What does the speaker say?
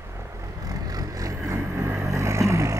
(no speech)